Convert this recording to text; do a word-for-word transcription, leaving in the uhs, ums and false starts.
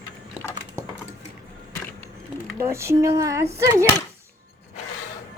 너 신경 안 써, yes!